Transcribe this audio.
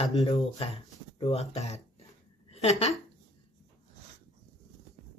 ดูค่ะ ดูอากาศ